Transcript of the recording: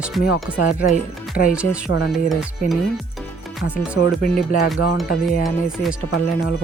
మీ ఒక్కసారి ట్రై చేసి చూడండి ఈ రెసిపీని. అసలు సోడిపిండి బ్లాక్గా ఉంటుంది అనేసి ఇష్టపడలేని వాళ్ళు.